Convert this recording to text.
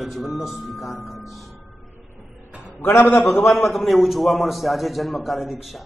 જીવનનો સ્વીકાર કરે છે. ઘણા બધા ભગવાનમાં તમને એવું જોવા મળશે. આજે જન્મ, કાલે દીક્ષા.